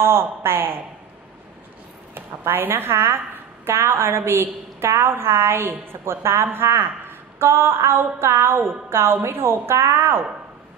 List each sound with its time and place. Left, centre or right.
0.0 s a woman's voice: right
2.1 s a woman's voice: right